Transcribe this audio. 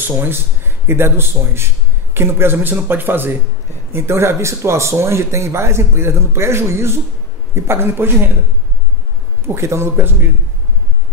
E deduções, que no presumido você não pode fazer. Então já vi situações de tem várias empresas dando prejuízo e pagando imposto de renda, porque está no lucro presumido.